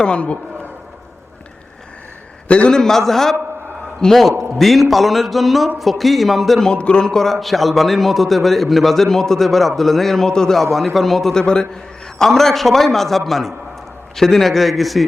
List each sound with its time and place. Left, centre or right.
0.0 s a man's voice: centre
2.5 s a man's voice: centre
6.7 s a man's voice: centre